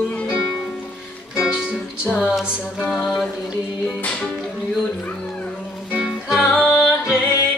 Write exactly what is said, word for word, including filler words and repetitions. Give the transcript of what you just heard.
Kaçtıkça sana geri dönüyorum. Kahretsin.